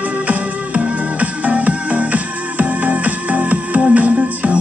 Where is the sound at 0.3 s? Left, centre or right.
Right.